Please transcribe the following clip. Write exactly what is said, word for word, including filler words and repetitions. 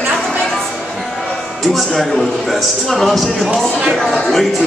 Not the biggest. Dee Snider was the best. City Hall? Way too.